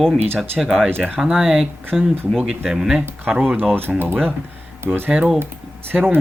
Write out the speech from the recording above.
이 자체가 이제 하나의 큰 부모기 때문에 괄호를 넣어 준 거고요. 요 새로운